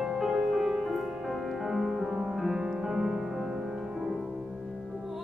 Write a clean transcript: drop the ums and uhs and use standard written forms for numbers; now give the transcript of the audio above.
(no speech)